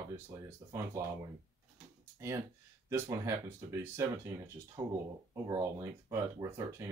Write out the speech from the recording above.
Obviously, is the FunFly wing. And this one happens to be 17 inches total overall length, but we're 13